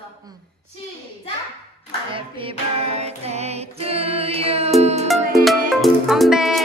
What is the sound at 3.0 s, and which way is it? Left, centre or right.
Music, right.